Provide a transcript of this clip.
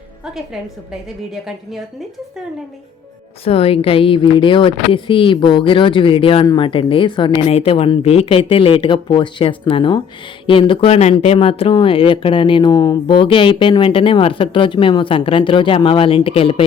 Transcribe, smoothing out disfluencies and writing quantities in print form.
Okay friends, ఇప్పుడైతే video continue అవుతుంది, చూస్తూ ఉండండి. సో ఇంకా ఈ వీడియో వచ్చేసి భోగి రోజు వీడియో అనమాట అండి. సో నేనైతే 1 వీక్ అయితే లేట్గా పోస్ట్ చేస్తున్నాను. ఎందుకు అని అంటే మాత్రం ఇక్కడ నేను భోగి అయిపోయిన వెంటనే మరుసటి రోజు మేము సంక్రాంతి రోజు అమ్మ వాళ్ళ ఇంటికి వెళ్ళిపోయాము.